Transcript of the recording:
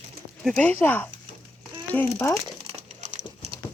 Müberra gel bak.